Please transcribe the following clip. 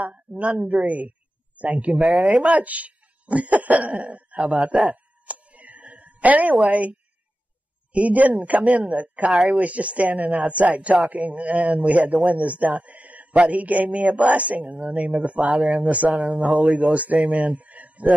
Nundry. Thank you very much. How about that? Anyway, he didn't come in the car. He was just standing outside talking, and we had the windows down. But he gave me a blessing in the name of the Father and the Son and the Holy Ghost. Amen.